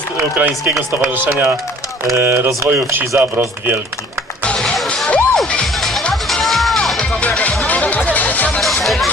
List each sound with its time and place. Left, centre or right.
0.3 s speech: right
4.4 s music: centre
6.2 s music: centre
7.1 s music: left
8.8 s music: centre